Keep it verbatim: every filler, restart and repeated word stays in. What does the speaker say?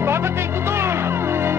Papatay ko to!